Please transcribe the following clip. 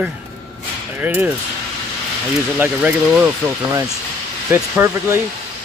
There it is. I use it like a regular oil filter wrench. Fits perfectly.